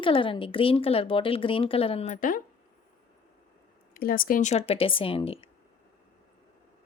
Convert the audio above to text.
Colour అండి, green colour, bottle green colour అనమాట. ఇలా స్క్రీన్ షాట్ పెట్టేసేయండి.